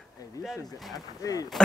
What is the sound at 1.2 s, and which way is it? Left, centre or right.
Speech, left.